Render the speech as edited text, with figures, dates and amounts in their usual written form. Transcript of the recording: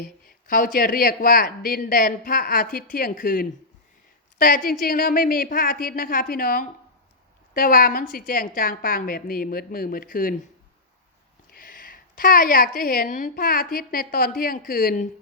เขาจะเรียกว่าดินแดนพระอาทิตย์เที่ยงคืน แต่จริงๆแล้วไม่มีพระอาทิตย์นะคะพี่น้อง แต่ว่ามันสิแจ้งจางปางแบบนี้มืดมือมืดคืน ถ้าอยากจะเห็นพระอาทิตย์ในตอนเที่ยงคืน